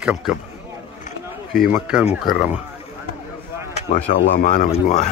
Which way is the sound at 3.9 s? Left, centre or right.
Left.